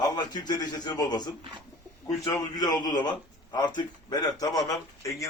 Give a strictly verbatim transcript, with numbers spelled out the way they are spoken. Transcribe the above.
Allah kimsenin neşesini bozmasın. Kuşlarımız güzel olduğu zaman artık beyler tamamen Engin.